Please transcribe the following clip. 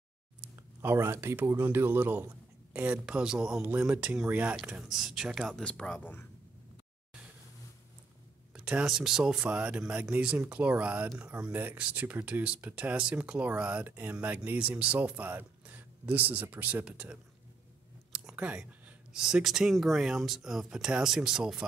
All right, people, we're going to do a little Edpuzzle on limiting reactants. Check out this problem. Potassium sulfide and magnesium chloride are mixed to produce potassium chloride and magnesium sulfide. This is a precipitate. Okay, 16 grams of potassium sulfide.